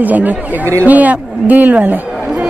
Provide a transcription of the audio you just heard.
जाएंगे। ये ग्रिल वाले।